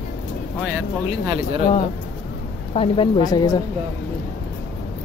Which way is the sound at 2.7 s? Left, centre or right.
Left.